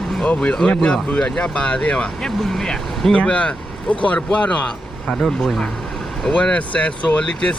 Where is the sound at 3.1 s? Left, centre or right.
Left.